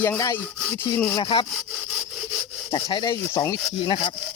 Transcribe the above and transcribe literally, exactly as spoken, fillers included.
ยงได้อีกวิธีหนึ่งนะครับ จะใช้ได้อยู่ สอง วิธีนะครับ